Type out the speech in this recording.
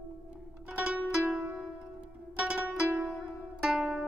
(no speech)